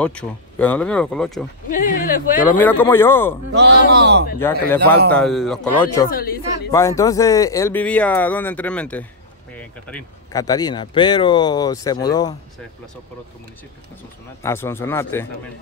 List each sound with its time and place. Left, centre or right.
0.0 s speech: centre
1.7 s speech: left
2.6 s speech: centre
3.9 s speech: right
4.4 s speech: centre
6.0 s a man's voice: left
6.7 s speech: centre
14.4 s speech: centre